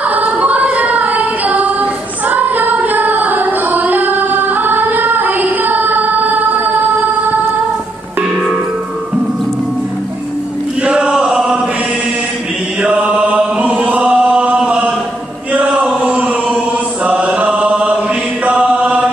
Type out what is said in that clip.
Ya Habibi ya Muhammad ya Salam.